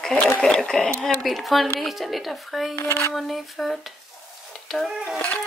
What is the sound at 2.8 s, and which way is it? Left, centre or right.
Speech, left.